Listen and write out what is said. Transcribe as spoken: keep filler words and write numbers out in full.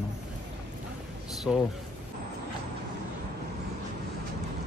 So.